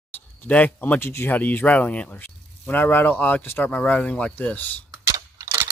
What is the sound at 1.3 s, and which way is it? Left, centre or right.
Speech, left.